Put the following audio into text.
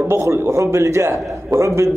Bukl waxub iljaah waxub.